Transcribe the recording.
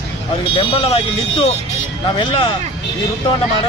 ಅವರಿಗೆ ಬೆಂಬಲವಾಗಿ ನಿಂತು ನಾವೆಲ್ಲ ಈ ವೃತ್ತವನ್ನು.